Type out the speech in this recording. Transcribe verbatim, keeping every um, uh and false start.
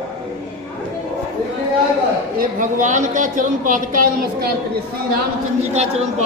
ये भगवान का चरण पादुका नमस्कार करिए, श्री रामचंद्र जी का चरण।